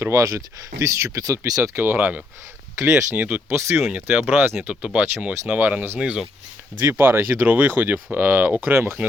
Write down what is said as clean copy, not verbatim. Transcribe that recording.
Важить 1550 кг. Клешні йдуть посилені, Т-образні, тобто бачимо, ось наварено знизу. Дві пари гідровиходів, окремих не.